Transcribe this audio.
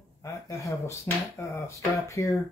I have a strap here.